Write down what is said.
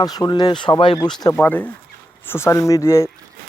শুনলে সবাই বুঝতে পারে। সোশ্যাল মিডিয়ায়।